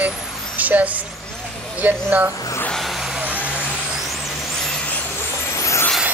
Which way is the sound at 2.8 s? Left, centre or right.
Centre.